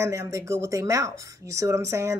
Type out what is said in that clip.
Them, they're good with their mouth. You see what I'm saying?